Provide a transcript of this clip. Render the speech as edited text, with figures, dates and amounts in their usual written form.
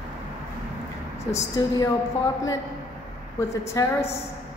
It's a studio apartment with a terrace.